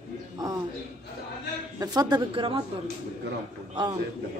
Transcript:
الفضة بالجرامات برضه. بالجرام كله. زي الذهب.